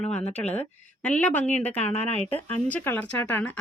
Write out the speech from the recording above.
വന്നിട്ടുള്ളത്. നല്ല ഭംഗിയുണ്ട് കാണാനായിട്ട്. 5 കളർ ചാർട്ടാണ്.